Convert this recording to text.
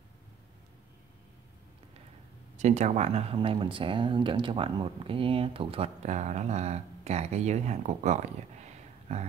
Xin chào các bạn, hôm nay mình sẽ hướng dẫn cho bạn một cái thủ thuật, đó là cài cái giới hạn cuộc gọi.